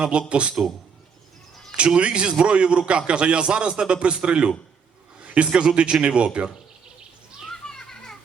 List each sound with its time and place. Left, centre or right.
0.0 s a man's voice: right
2.0 s a man's voice: right
5.2 s a sound: right
5.5 s a man's voice: right
7.8 s children playing: centre